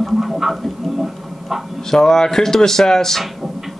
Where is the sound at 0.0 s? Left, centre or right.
Centre.